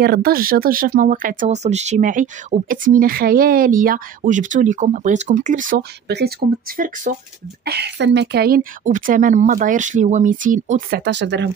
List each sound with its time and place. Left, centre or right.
0.0 s speech: right